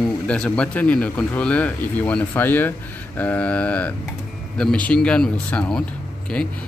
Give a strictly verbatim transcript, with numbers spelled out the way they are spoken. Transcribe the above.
There's a button in the controller. If you want to fire, uh, the machine gun will sound. Okay.